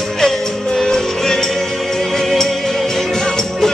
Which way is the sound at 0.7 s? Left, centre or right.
Centre.